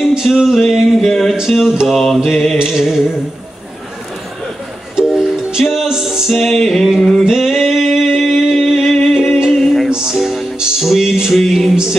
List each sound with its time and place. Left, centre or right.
0.0 s music: centre
1.9 s mantra: centre
2.6 s a sound: centre
4.9 s music: centre
7.2 s a sound: centre
9.0 s music: centre
9.8 s music: centre
10.1 s music: centre